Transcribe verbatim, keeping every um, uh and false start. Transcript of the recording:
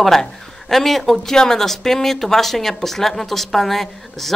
Добре. Еми, отиваме да спим и това ще ни е последното спане за